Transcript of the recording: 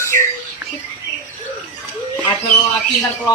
Ada lagi ntar.